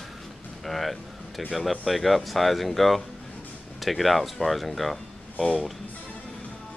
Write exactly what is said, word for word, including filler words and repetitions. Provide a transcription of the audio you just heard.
All right, take that left leg up as high as it can go. Take it out as far as it can go. Hold.